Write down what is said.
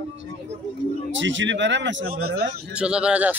Çekili veremezsen beraber. Şurada vereceğiz.